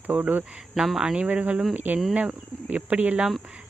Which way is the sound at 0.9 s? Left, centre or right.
Centre.